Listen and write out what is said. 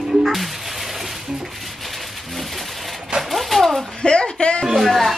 Oh.